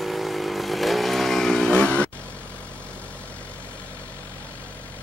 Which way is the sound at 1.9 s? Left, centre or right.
Left.